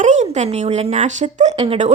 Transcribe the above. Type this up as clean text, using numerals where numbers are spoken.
கரையும் தன்மை உள்ள நார்ச்சத்து எங்களோட.